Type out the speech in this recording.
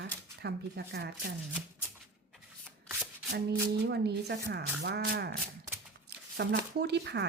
ทำ Pick a Card กัน อันนี้วันนี้จะถามว่า สำหรับผู้ที่ผ่าน